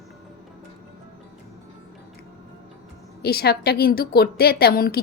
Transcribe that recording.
এই শাকটা কিন্তু করতে তেমন।